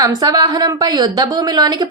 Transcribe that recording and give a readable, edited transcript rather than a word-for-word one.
హంసవాహనంపై యుద్ధభూమిలోనికి.